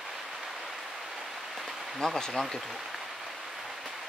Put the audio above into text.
なんか知らんけど。